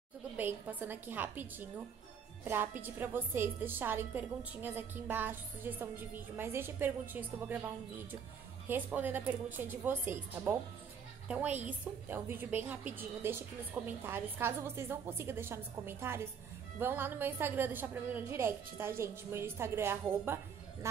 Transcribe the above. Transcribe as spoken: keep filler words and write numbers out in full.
Tudo bem? Passando aqui rapidinho pra pedir pra vocês deixarem perguntinhas aqui embaixo, sugestão de vídeo, mas deixem perguntinhas que eu vou gravar um vídeo respondendo a perguntinha de vocês, tá bom? Então é isso, é um vídeo bem rapidinho, deixa aqui nos comentários. Caso vocês não consigam deixar nos comentários, vão lá no meu Instagram deixar pra mim no direct, tá, gente? Meu Instagram é arroba.